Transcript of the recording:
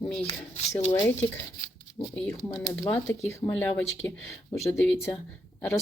Мій силуетик. Їх у мене два таких малявочки. Вже дивіться,